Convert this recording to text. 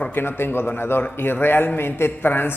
Porque no tengo donador y realmente.